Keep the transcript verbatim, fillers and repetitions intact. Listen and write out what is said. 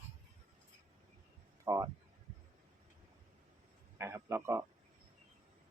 ถอด นะครับ แล้วก็